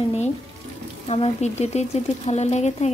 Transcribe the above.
নেই। আমার ভিডিওটি যদি ভালো লেগে থাকে।